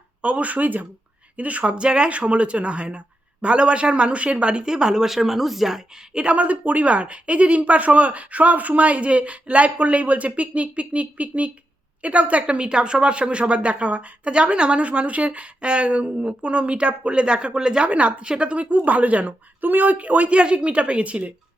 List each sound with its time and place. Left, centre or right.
0.2 s speech: right
4.6 s speech: centre
6.2 s speech: right
17.8 s speech: right